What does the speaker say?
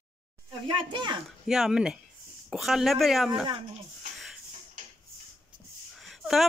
Ev ya te ya? Ya min e. Ku xal nebe ya min e. Tamam.